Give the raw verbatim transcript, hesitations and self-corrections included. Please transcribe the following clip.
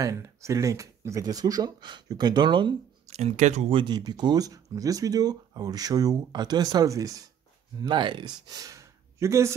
The link in the description. You can download and get ready because in this video I will show you how to install this. Nice. You can see.